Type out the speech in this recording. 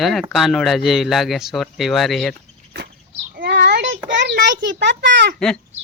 ને કાનોડા જેવી લાગે સોટી વારી હે. આવડી કર નાખી પપ્પા. હે?